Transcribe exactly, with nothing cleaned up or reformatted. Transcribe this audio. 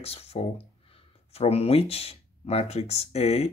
X four, from which matrix A.